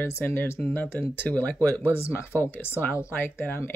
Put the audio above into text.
And there's nothing to it. Like, what is my focus? So I like that I'm